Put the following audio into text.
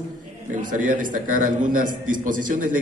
Me gustaría destacar algunas disposiciones legales.